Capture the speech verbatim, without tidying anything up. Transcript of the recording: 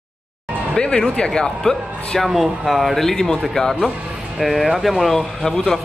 Benvenuti a Gap, siamo a Rally di Monte Carlo. Eh, abbiamo avuto la